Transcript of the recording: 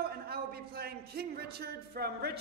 And I will be playing King Richard from Richard.